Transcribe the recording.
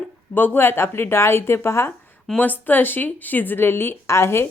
बघूयात आपली डाळ इथे पहा मस्त अशी शिजलेली आहे.